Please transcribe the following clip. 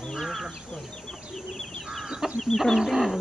Kanding.